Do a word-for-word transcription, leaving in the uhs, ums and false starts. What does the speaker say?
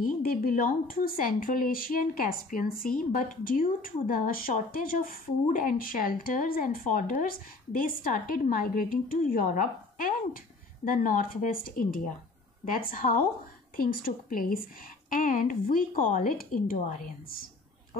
They belong to Central Asia and Caspian Sea, but due to the shortage of food and shelters and fodders, they started migrating to Europe and the Northwest India. That's how things took place, and we call it Indo-Aryans.